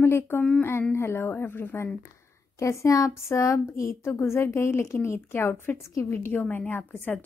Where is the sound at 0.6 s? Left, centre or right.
Left.